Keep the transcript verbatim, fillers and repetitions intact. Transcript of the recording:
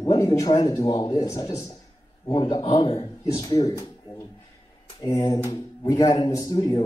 Wasn't even trying to do all this. I just wanted to honor his spirit. And, and we got in the studio.